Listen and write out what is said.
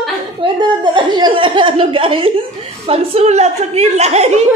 May dala-dala siyang ano guys, pagsulat sa kilay.